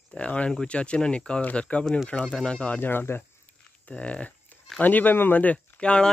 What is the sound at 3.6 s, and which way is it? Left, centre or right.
Speech, left.